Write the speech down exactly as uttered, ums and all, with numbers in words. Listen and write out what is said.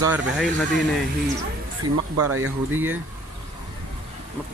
بهاي المدينة هي في مقبرة يهودية.